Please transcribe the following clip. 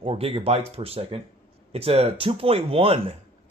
or gigabytes per second. It's a 2.1